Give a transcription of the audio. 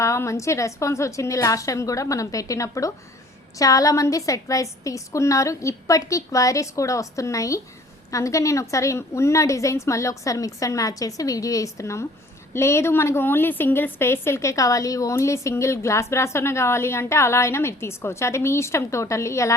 బాగా మంచి రెస్పాన్స్ వచ్చింది. లాస్ట్ టైం కూడా మనం పెట్టినప్పుడు చాలామంది సెట్ వైజ్ తీసుకున్నారు. ఇప్పటికీ క్వైరీస్ కూడా వస్తున్నాయి. అందుకని నేను ఒకసారి ఉన్న డిజైన్స్ మళ్ళీ ఒకసారి mix and match చేసి వీడియో ఇస్తున్నాము. లేదు, మనకు only single space సిల్కే కావాలి, only single glass బ్రాసోనే కావాలి అంటే అలా అయినా మీరు తీసుకోవచ్చు. అది మీ ఇష్టం టోటల్లీ. ఎలా.